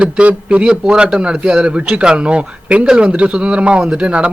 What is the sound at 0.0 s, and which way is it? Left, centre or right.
Speech, right.